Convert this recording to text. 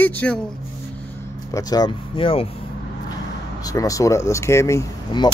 But yeah, just gonna sort out this Cammy. I'm not